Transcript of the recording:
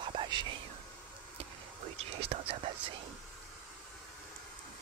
Baixinho. Os dias estão sendo assim.